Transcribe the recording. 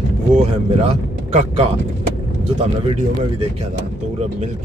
वो है मेरा काका, जो तुमने वीडियो में भी देखा था। तो उरे मिल।